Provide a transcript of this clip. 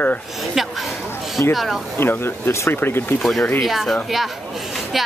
No. You get, not at all. You know, there's three pretty good people in your heat. Yeah, so. Yeah.